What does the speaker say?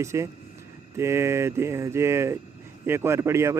છે. તે જે એકવાર પડ્યા.